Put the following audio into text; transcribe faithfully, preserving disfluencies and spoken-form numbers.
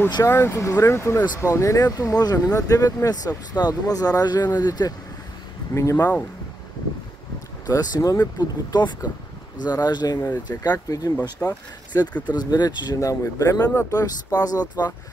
Получаването до времето на изпълнението може да мина девет месеца, ако става дума за раждане на дете. Минимално. Тоест имаме подготовка за раждане на дете. Както един баща, след като разбере, че жена му е бременна, той спазва това.